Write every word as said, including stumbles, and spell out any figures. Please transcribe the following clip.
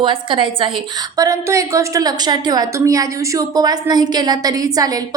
उपवास करायचा आहे. परंतु एक गोष्ट लक्षात ठेवा, तुम्ही या दिवशी उपवास नाही केला तरी चालेल.